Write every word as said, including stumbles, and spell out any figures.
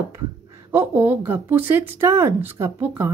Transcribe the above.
Oh, oh, Gappu sits down. Gappu can't.